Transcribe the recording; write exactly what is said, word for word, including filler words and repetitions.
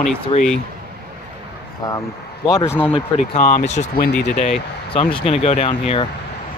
twenty-three. Um, water's normally pretty calm. It's just windy today, so I'm just gonna go down here.